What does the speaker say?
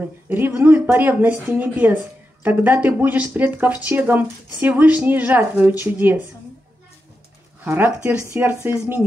Ревнуй по ревности небес, тогда ты будешь пред ковчегом Всевышней жатвою чудес. Характер сердца изменился.